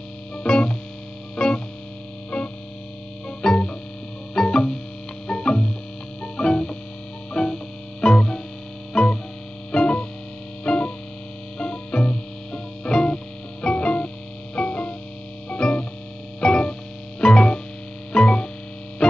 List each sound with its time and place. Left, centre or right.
0.4 s music: left